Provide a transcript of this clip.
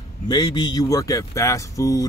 Maybe you work at fast food.